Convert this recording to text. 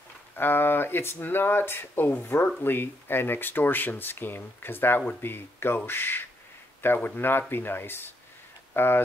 It's not overtly an extortion scheme, because that would be gauche. That would not be nice.